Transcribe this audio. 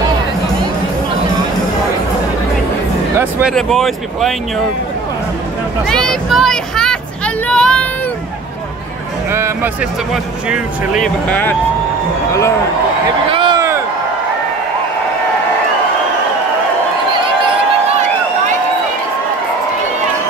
That's where the boys be playing, yo. Leave my hat alone! My sister wants you to leave her hat alone. Here we go!